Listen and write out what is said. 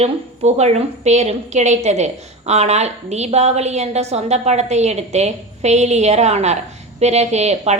புகழும் பேரும் கிடைத்தது. ஆனால் தீபாவளி என்ற சொந்த படத்தை எடுத்து ஃபெயிலியர் ஆனார். பிறகு பட.